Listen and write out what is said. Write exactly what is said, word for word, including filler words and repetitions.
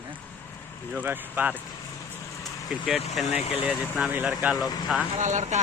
Joggers park cricket खेलने के लिए जितना भी लड़का लोग था। लड़का।